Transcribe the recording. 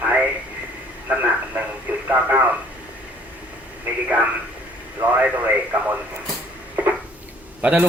ใช้ น้ำหนัก 1.99 มิลลิกรัม ร้อยตำรวจเอกกมล พัทลุง